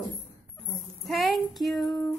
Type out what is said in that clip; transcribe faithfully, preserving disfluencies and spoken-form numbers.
Thank you.